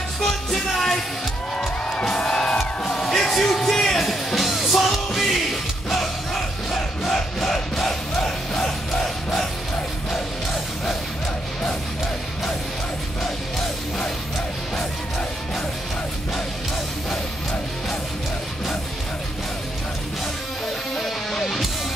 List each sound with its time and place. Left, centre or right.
0.5 s music: centre
2.5 s music: centre
21.3 s music: centre